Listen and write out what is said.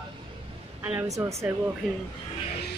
And I was also walking.